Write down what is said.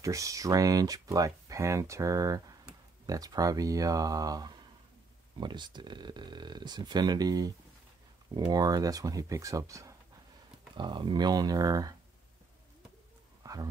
Doctor Strange, Black Panther. That's probably, what is this? Infinity War. That's when he picks up Mjolnir. I don't